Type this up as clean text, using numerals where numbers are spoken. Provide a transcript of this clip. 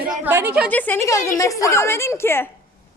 Ben ilk önce seni gördüm. Mesut'u görmedim ki.